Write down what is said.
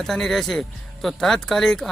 માતાની રહેશે. તો તાત્કાલિક.